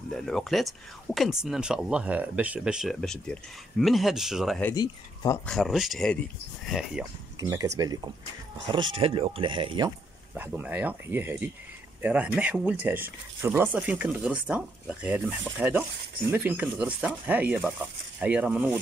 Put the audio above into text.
العقلات، وكنتسنى ان شاء الله باش دير. من هاد الشجرة هذه فخرجت هذه، ها هي كما كتبان لكم، خرجت هاد العقلة، ها هي، لاحظوا معايا، هي هذه، راه ما حولتهاش في البلاصة فين كنت غرستها، باقي هذا المحبق هذا تما فين كنت غرستها، ها هي باقا، ها هي راه منوض.